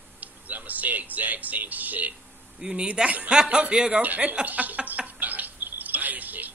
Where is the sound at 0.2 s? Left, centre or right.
Right.